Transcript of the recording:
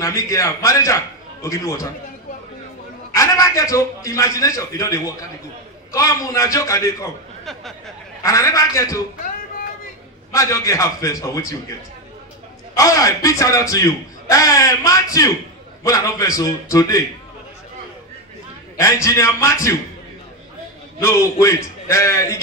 Na me get am. Manager, go give me water. I never get to imagination. You don't dey work, I dey go. Come, una joke, I dey come. And I never get to. Ma just get half first of what you get. All right, big shout out to you. Matthew, but I not verse so today. Engineer Matthew. No, wait.